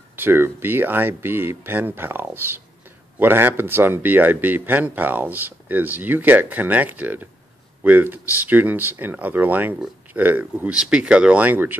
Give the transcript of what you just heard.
To BIB Penpals. What happens on BIB Penpals is you get connected with students in other language who speak other languages.